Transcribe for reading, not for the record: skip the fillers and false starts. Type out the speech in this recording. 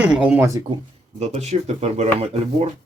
Алмазику доточив, тепер беремо альбор.